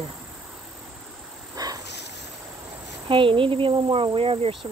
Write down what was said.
Hey, you need to be a little more aware of your